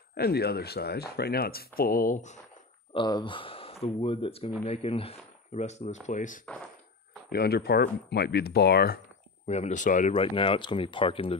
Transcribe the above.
And the other side. Right now it's full of the wood that's going to be making the rest of this place. The under part might be the bar. We haven't decided. Right now it's going to be parking the